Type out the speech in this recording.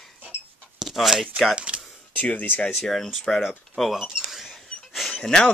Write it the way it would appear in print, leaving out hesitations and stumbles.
Oh, I got two of these guys here. I didn't spread up. Oh well. And now